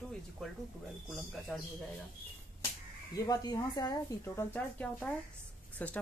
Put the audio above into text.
Is equal to 12 coulomb का charge हो जाएगा। ये बात यहाँ से आया कि टोटल चार्ज क्या होता है, सिस्टम।